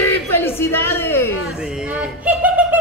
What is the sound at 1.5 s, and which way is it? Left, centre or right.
Speech, centre.